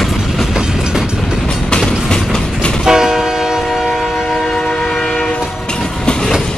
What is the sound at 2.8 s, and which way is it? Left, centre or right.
Train, centre.